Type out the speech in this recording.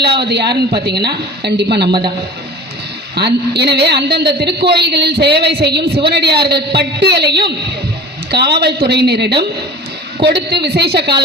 யாருன்னு பார்த்தீங்கன்னா கண்டிப்பாக நம்ம தான். எனவே அந்தந்த திருக்கோயில்களில் சேவை செய்யும் சிவனடியார்கள் பட்டியலையும் காவல்துறையினரிடம் கொடுத்து விசேஷ கால.